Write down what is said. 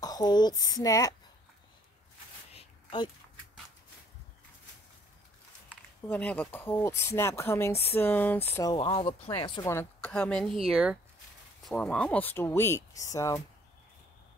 Cold snap. We're going to have a cold snap coming soon, so all the plants are going to come in here for almost a week. So.